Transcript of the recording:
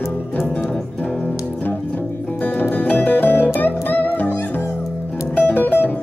(no speech)